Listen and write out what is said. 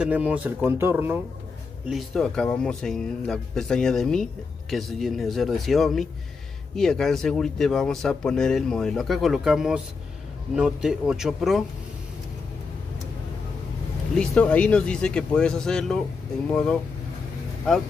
Tenemos el contorno listo. Acá vamos en la pestaña de Mi, que viene a ser de Xiaomi, y acá en Security vamos a poner el modelo. Acá colocamos Note 8 Pro. Listo, ahí nos dice que puedes hacerlo en modo auto.